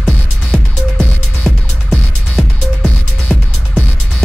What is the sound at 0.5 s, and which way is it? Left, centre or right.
Music, centre.